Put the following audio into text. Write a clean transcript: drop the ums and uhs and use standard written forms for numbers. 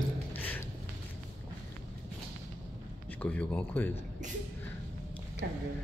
Acho que eu vi alguma coisa. Cadê?